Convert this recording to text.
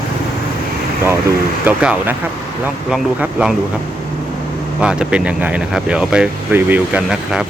ก็ดูเก่าๆนะครับ ลองดูครับลองดูครับ ว่าจะเป็นยังไงนะครับ เดี๋ยวเอาไปรีวิวกันนะครับ